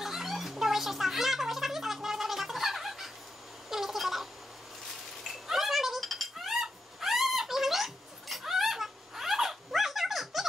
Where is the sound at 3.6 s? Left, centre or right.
Centre.